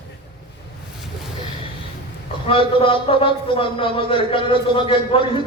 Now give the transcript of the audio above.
হয়তো আল্লাহ পাক তোমার নামাজের কারণে তোমাকে গর্হিত।